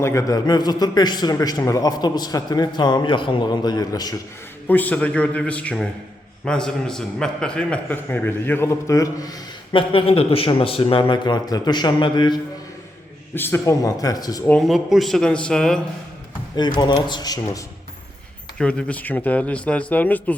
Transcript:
Qədər mövcuddur. 525 nömrəli avtobus xəttinin tam yaxınlığında yerləşir. Bu hissədə gördüyünüz kimi mənzilimizin mətbəxi, mətbəx mebeli yığılıbdır. Mətbəxin də döşəməsi mərmər qranitlə döşənmədir. İstifonla təchiz olunub. Bu hissədən isə eyvana çıxışımız. Gördüyünüz kimi, dəyərli izləyicilərimiz, duz.